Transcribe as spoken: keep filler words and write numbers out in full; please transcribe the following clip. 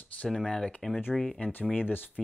Cinematic imagery, and to me this